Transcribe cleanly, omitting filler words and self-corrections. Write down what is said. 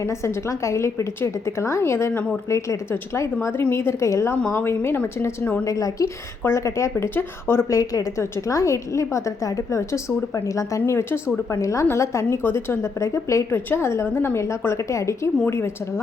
என்ன செஞ்சுக்கலாம், கையிலே பிடிச்சு எடுத்துக்கலாம். எதை நம்ம ஒரு பிளேட்டில் எடுத்து வச்சுக்கலாம். இது மாதிரி மீதி இருக்க எல்லா மாவையுமே நம்ம சின்ன சின்ன உருண்டைகளாக்கி கொழுக்கட்டையாக பிடிச்சு ஒரு பிளேட்டில் எடுத்து வச்சுக்கலாம். இட்லி பாத்திரத்தை அடுப்பில் வச்சு சூடு பண்ணிடலாம். தண்ணி வச்சு சூடு பண்ணிடலாம். நல்லா தண்ணி கொதிச்சு வந்த பிறகு பிளேட் வச்சு அதில் வந்து நம்ம எல்லா கொழுக்கட்டையும் அடுக்கி மூடி வச்சிடலாம்.